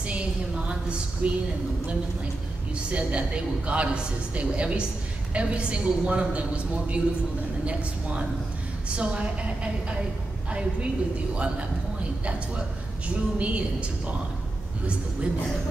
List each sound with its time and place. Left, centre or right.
0.7 s a woman's voice: right
2.9 s a woman's voice: right
13.1 s a woman's voice: right